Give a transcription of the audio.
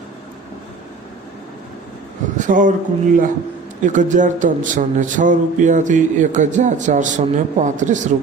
સાવરકુંડલા 1306 રૂપિયાથી 1435.